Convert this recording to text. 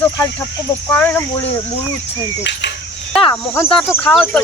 તો ખાલી ઠપકો બપકો આવે ને, બોલવું જ છે તો. હા, મોહનથાળ તો ખાવો જ પડશે.